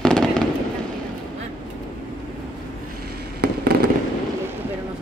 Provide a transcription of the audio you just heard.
Pero no.